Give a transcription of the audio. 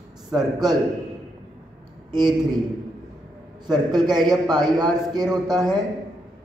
Circle A3, circle का area pi are square होता है।